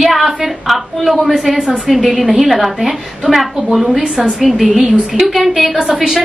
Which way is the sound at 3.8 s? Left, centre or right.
Centre.